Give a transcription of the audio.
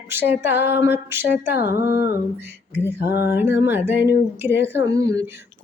അക്ഷതാമക്ഷതാം ഗൃഹാണമദനുഗ്രഹം.